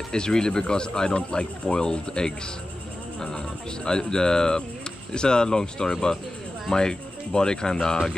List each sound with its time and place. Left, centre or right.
0.1 s speech: centre